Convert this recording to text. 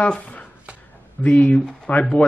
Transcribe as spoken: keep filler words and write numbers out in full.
The I bought.